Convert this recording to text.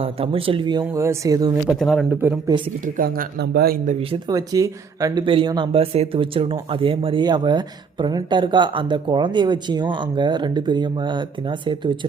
தமிழ்ச்செல்வியும் சேதுவுமே பார்த்தீங்கன்னா ரெண்டு பேரும் பேசிக்கிட்டு இருக்காங்க. நம்ம இந்த விஷயத்தை வச்சு ரெண்டு பேரையும் நம்ம சேர்த்து வச்சிடணும். அதே மாதிரி அவள் ப்ரெக்னெண்ட்டாக இருக்கா, அந்த குழந்தைய வச்சியும் அங்கே ரெண்டு பேரையும் பார்த்தீங்கன்னா சேர்த்து வச்சிடணும்.